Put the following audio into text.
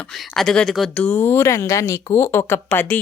అదుగదిగో దూరంగా నీకు ఒక 10